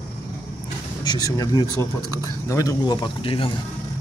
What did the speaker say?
Сейчас у меня гнется лопатка как. Давай другую лопатку деревянную.